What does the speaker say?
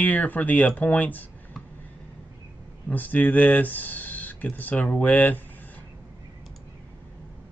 Here for the points. Let's do this. Get this over with.